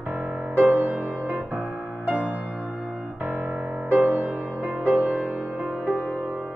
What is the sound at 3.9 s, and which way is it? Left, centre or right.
Music, right.